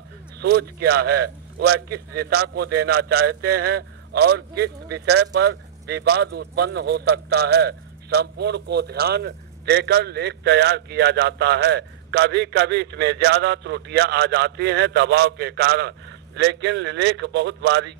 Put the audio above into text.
सोच क्या है, वह किस दिशा को देना चाहते हैं और किस विषय पर विवाद उत्पन्न हो सकता है। संपूर्ण को ध्यान देकर लेख तैयार किया जाता है। कभी कभी इसमें ज्यादा त्रुटियां आ जाती हैं दबाव के कारण, लेकिन लेख बहुत बारीकी।